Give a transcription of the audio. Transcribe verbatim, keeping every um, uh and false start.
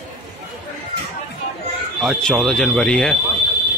आज चौदह जनवरी है।